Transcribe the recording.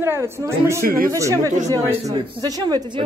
Нравится. Ну вы же мужчина, ну зачем вы это делаете? Зачем вы это делаете?